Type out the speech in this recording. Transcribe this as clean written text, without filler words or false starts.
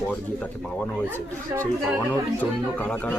পর গিয়ে তাকে পাওয়ানো হয়েছে, সেই পাওয়ানোর জন্য কারা কারা।